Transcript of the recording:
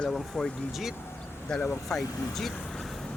Dalawang 4 digit, dalawang 5 digit.